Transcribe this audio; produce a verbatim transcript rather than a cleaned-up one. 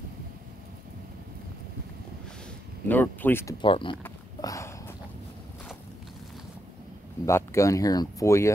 Newark Police Department. About to go in here and FOIA.